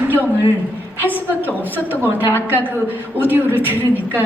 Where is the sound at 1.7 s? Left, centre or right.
Right.